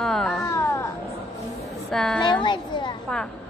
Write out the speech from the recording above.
2、3，没位置了。画。